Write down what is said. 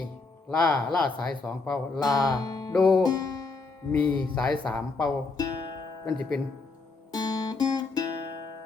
ลา ลาสายสองเป่า ลา โด มีสายสามเป่า มันจะเป็น